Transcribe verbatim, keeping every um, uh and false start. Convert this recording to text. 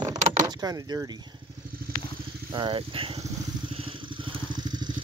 That's kind of dirty. All right.